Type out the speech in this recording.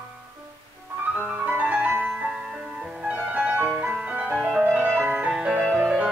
(no speech)